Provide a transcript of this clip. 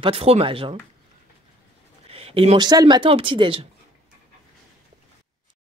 Pas de fromage, hein. Et ils mangent ça le matin au petit-déj.